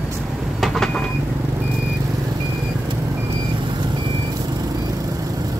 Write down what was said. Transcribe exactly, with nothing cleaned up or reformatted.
(no speech)